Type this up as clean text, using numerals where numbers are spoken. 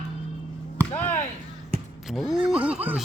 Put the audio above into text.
9.